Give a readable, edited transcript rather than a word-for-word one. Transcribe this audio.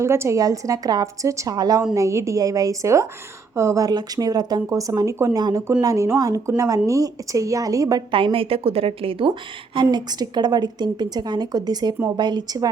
చేయాల్సిన క్రాఫ్ట్స్ చాలా ఉన్నాయి, డిఐవైస్ వరలక్ష్మి వ్రతం కోసమని కొన్ని అనుకున్నా నేను, అనుకున్నవన్నీ చెయ్యాలి, బట్ టైం అయితే కుదరట్లేదు. అండ్ నెక్స్ట్ ఇక్కడ వాడికి తినిపించగానే కొద్దిసేపు మొబైల్ ఇచ్చి.